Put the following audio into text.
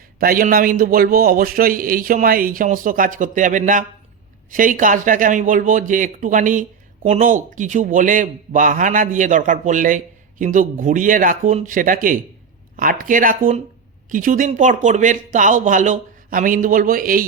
তাই জন্য আমি কিন্তু বলবো অবশ্যই এই সময় এই সমস্ত কাজ করতে যাবেন না। সেই কাজটাকে আমি বলবো যে একটুখানি কোনো কিছু বলে বাহানা দিয়ে দরকার পড়লে কিন্তু ঘুরিয়ে রাখুন, সেটাকে আটকে রাখুন, কিছুদিন পর করবেন তাও ভালো। আমি কিন্তু বলবো এই।